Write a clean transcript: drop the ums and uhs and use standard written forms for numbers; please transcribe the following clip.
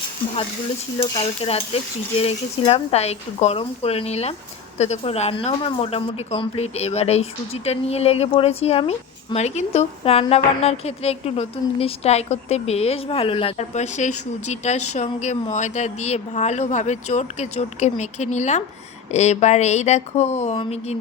ভাতগুলো ছিল কালকে রাত্রে ফ্রিজে রেখেছিলাম, তাই একটু গরম করে নিলাম। তো দেখো রান্নাও আমার মোটামুটি কমপ্লিট। এবার এই সুজিটা নিয়ে লেগে পড়েছি আমি। আমার কিন্তু রান্না বান্নার ক্ষেত্রে একটু নতুন জিনিস ট্রাই করতে বেশ ভালো লাগে। তারপর সেই সুজিটার সঙ্গে ময়দা দিয়ে ভালোভাবে চটকে চটকে মেখে নিলাম। এবার এই দেখো আমি কিন্তু।